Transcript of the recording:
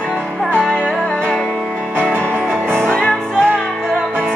Fire. It slips off of my